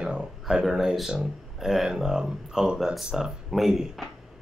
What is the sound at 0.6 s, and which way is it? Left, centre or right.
Speech, centre.